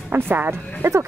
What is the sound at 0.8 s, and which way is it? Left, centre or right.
Speech, right.